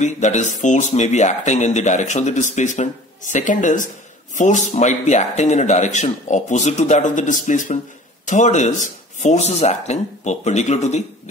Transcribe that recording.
That is, force may be acting in the direction of the displacement. Second is, force might be acting in a direction opposite to that of the displacement. Third is, force is acting perpendicular to the